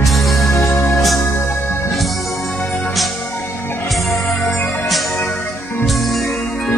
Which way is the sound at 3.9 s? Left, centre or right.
Centre.